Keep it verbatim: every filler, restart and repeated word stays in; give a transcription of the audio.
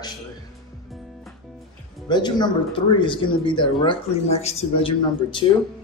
Actually. Bedroom number three is gonna be directly next to bedroom number two.